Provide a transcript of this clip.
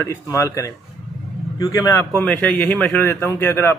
इस्तेमाल करें, क्योंकि मैं आपको हमेशा यही मशवरा देता हूँ कि अगर आप।